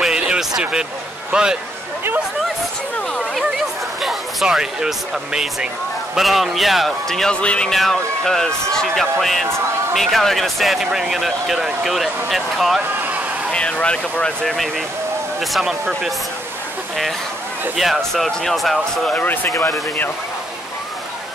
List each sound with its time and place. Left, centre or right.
0.0 s a sound: centre
0.6 s speech: centre
3.4 s speech: centre
7.3 s speech: centre
7.7 s speech: centre
13.5 s speech: centre
14.4 s speech: centre
15.5 s speech: centre
17.7 s speech: centre
19.1 s speech: left